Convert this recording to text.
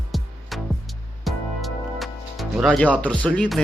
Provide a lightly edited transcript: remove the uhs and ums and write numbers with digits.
Радіатор солідний.